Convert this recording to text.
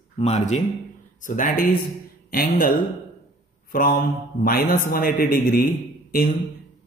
margin. So that is angle from minus 180 degree in